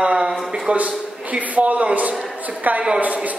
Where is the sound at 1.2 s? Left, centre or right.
Right.